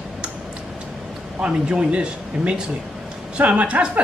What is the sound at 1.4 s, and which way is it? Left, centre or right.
Speech, right.